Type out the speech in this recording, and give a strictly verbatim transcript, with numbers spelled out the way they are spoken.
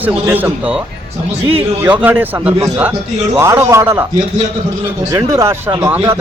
ఉద్దేశంతో ఈ యోగా డే సందర్భంగా వాడవాడల రెండు రాష్ట్రాలు ఆంధ్ర.